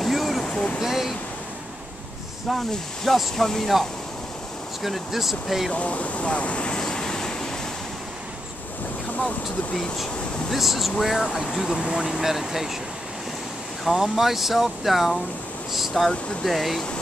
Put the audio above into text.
Beautiful day. Sun is just coming up. It's going to dissipate all the clouds. I come out to the beach. This is where I do the morning meditation. Calm myself down, start the day.